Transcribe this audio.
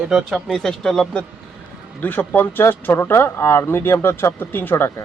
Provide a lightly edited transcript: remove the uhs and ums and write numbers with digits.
এটা হচ্ছে আপনি এই সাইজটা হলো আপনার 250 ছোটোটা, আর মিডিয়ামটা হচ্ছে আপনার 300 টাকা।